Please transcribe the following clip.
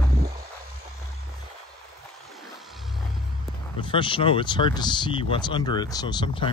With fresh snow, it's hard to see what's under it, so sometimes